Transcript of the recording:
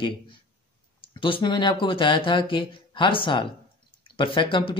तो उसमें मैंने आपको बताया था कि हर साल परफेक्ट।